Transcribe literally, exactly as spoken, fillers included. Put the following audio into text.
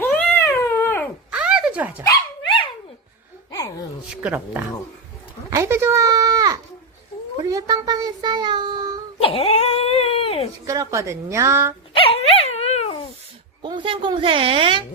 아이고 좋아 좋아. 시끄럽다. 아이고 좋아. 우리 왜 빵빵했어요? 시끄럽거든요. 꽁생꽁생.